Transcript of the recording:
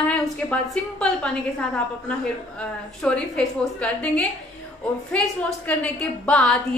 है। उसके बाद सिंपल पानी के साथ आप अपना hair face wash कर देंगे। और फेस वॉश करने के बाद।